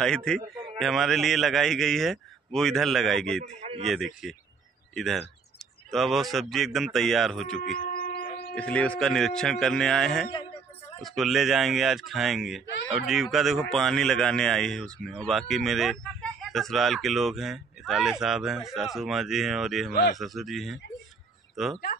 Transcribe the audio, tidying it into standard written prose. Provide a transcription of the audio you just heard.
आई थी कि हमारे लिए लगाई गई है, वो इधर लगाई गई थी, ये देखिए इधर। तो अब वो सब्जी एकदम तैयार हो चुकी है, इसलिए उसका निरीक्षण करने आए हैं, उसको ले जाएंगे, आज खाएंगे। और जीविका देखो पानी लगाने आई है उसमें। और बाकी मेरे ससुराल के लोग हैं, साले साहब हैं, सासू माँ जी हैं और ये हमारे ससुर जी हैं। तो।